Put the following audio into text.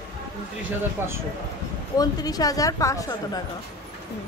29,500। 29,500 টাকা।